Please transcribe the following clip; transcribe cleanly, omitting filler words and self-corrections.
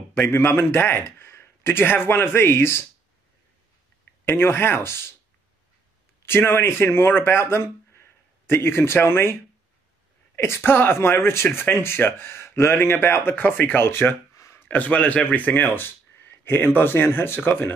Maybe mum and dad. Did you have one of these in your house? Do you know anything more about them that you can tell me? It's part of my rich adventure, learning about the coffee culture as well as everything else here in Bosnia and Herzegovina.